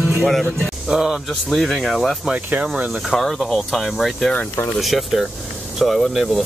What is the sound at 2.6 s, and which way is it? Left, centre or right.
Speech, centre.